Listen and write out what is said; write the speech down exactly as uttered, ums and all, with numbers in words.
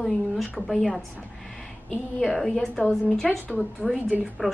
Ее немножко бояться. И я стала замечать, что вот вы видели в прошлом.